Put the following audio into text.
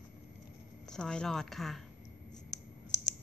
ซอยหลอดค่ะ